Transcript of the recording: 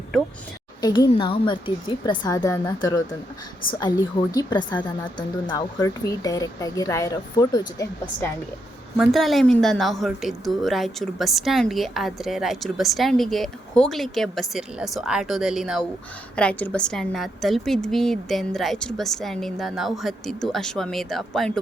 Again ನಾವು ಮರ್ತಿದ್ವಿ ಪ್ರಸಾದನ ತರೋದನ್ನು. So ಅಲ್ಲಿ ಹೋಗಿ ಪ್ರಸಾದನ ತಂದು ನಾವು ಹೊರಟ್ವಿ ಡೈರೆಕ್ಟಾಗಿ ರಾಯರ ಫೋಟೋ ಜೊತೆ ಬಸ್ ಸ್ಟ್ಯಾಂಡ್ಗೆ. ಮಂತ್ರಾಲಯದಿಂದ ನಾವು ಹೊರಟಿದ್ದು ರಾಯಚೂರು ಬಸ್ ಸ್ಟ್ಯಾಂಡ್ಗೆ. ಆದರೆ ರಾಯಚೂರು ಬಸ್ ಸ್ಟ್ಯಾಂಡಿಗೆ ಹೋಗಲಿಕ್ಕೆ ಬಸ್ ಇರಲಿಲ್ಲ. ಸೊ ಆಟೋದಲ್ಲಿ ನಾವು Raichur bus ಸ್ಟ್ಯಾಂಡನ್ನ ತಲುಪಿದ್ವಿ. Then Raichur bus ಸ್ಟ್ಯಾಂಡಿಂದ ನಾವು ಹತ್ತಿದ್ದು ಅಶ್ವಮೇಧ ಪಾಯಿಂಟ್.